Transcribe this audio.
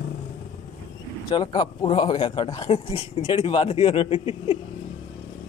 چلو، کپ پورا ہو گیا تہاڈا، جیہڑی ودھ گئی رڑھ گئی۔